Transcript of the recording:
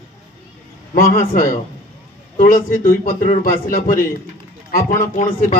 ମହାଶୟ, ତୁଳସୀ ଦୁଇ ପତ୍ରରୁ ବାସିଲା ପରି ଆପଣ କୌଣସି।